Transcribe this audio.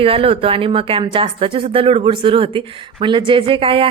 निघालो होतो आणि मग काय आमच्या आस्थाची सुद्धा लुडबुड सुरू होती. म्हणलं जे जे काय.